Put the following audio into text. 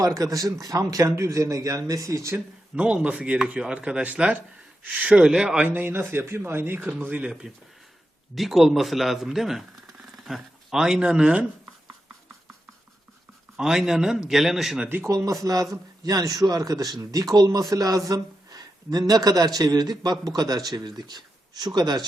Arkadaşın tam kendi üzerine gelmesi için ne olması gerekiyor arkadaşlar? Şöyle aynayı nasıl yapayım? Aynayı kırmızıyla yapayım. Dik olması lazım değil mi? Heh. Aynanın gelen ışına dik olması lazım. Yani şu arkadaşın dik olması lazım. Ne kadar çevirdik? Bak bu kadar çevirdik. Şu kadar.